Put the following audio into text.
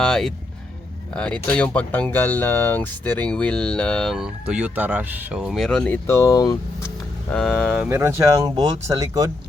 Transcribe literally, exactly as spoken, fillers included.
Uh, it, ah, ito yung pagtanggal ng steering wheel ng Toyota Rush. So meron itong ah, meron siyang bolt sa likod.